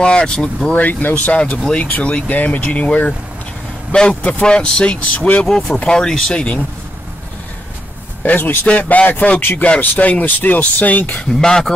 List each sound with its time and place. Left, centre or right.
0.0 s speech: centre
0.7 s speech: left
4.1 s speech: left
4.4 s speech: centre
5.8 s speech: centre
6.3 s speech: left
8.2 s a man's voice: left
11.2 s speech: centre